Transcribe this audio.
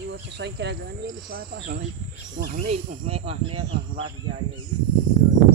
E você só entregando e ele só vai passando. Umas vagas de areia aí.